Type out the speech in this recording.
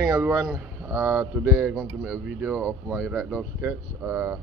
Everyone, today I'm going to make a video of my Red Dwarf cats.